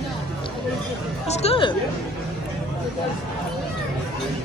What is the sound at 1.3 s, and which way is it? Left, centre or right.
Speech, centre.